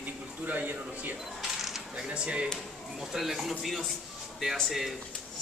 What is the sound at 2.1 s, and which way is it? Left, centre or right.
Speech, right.